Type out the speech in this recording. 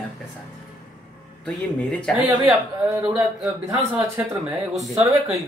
आपके साथ। तो ये मेरे नहीं, अभी आप रउरा विधानसभा क्षेत्र में एगो सर्वे कइल।